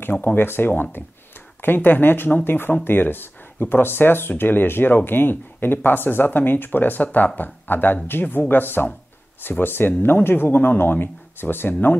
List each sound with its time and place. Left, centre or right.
0.0 s speech: left